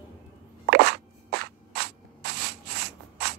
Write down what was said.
(no speech)